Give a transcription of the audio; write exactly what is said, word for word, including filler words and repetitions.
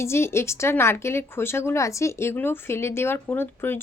এই যে এক্সট্রা নারকেলের খোসাগুলো আছে, এগুলো ফেলে দেওয়ার কোনো প্রয়োজন।